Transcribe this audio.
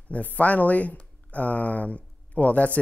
And then finally, well, that's